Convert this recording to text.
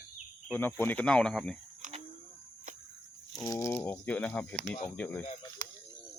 ต้นน้ำฝนนี่ก็เน่านะครับนี่ โอ้ออกเยอะนะครับ เห็ดนี้ออกเยอะเลย